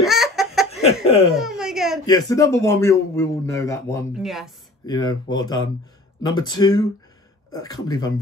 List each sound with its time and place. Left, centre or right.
0.0 s chicken: centre
1.0 s laughter: centre
1.3 s a sound: centre
2.0 s a man's voice: centre
4.1 s speech: centre
4.8 s a man's voice: centre